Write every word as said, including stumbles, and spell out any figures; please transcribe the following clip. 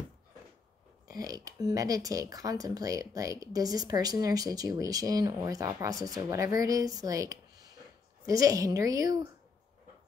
Like, meditate, contemplate, like, does this person or situation or thought process or whatever it is, like, does it hinder you?